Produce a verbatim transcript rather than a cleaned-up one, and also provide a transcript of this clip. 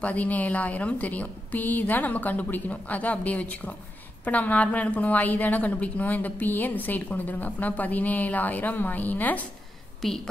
பதினேழாயிரம் தெரியும். பி தான் நம்ம கண்டுபிடிக்கணும், அதை அப்படியே வச்சுக்கிறோம். இப்போ நம்ம நார்மலாக என்ன பண்ணுவோம், ஐ தானே கண்டுபிடிக்கணும். இந்த பியை இந்த சைடு கொண்டு வந்துருங்க. அப்படின்னா பதினேழாயிரம் மைனஸ் பி.